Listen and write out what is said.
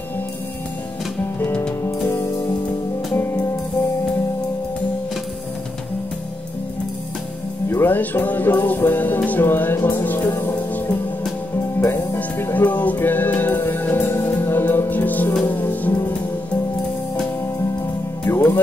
Your eyes wide open, so I must go. Band's been broken, I loved you so. You were